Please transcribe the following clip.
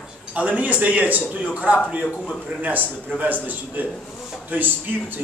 Але мені здається, тую краплю, яку ми принесли, привезли сюди, той спів, цей.